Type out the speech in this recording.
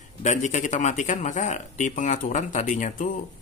Dan jika kita matikan, maka di pengaturan tadinya tuh